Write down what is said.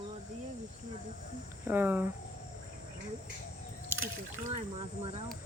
দিয়ে মিশিয়ে দিচ্ছি। ও। শীতের সময় মাছ মারাও।